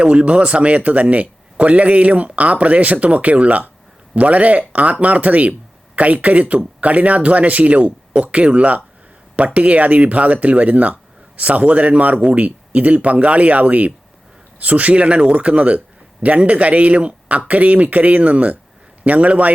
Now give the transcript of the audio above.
ഉത്ഭവ സമയത്ത് തന്നെ കൊല്ലകയിലും ആ പ്രദേശത്തുമൊക്കെയുള്ള വളരെ ആത്മാർത്ഥതയും കൈക്കരുത്തും കഠിനാധ്വാനശീലവും ഒക്കെയുള്ള പട്ടികജാതി വിഭാഗത്തിൽ വരുന്ന സഹോദരന്മാർ കൂടി ഇതിൽ പങ്കാളിയാവുകയും സുശീലണ്ണൻ ഓർക്കുന്നത് രണ്ട് കരയിലും അക്കരയും ഇക്കരയും നിന്ന് ഞങ്ങളുമായി.